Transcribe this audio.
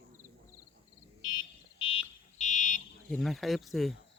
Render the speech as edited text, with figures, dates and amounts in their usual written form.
เห็นไหมคะ FC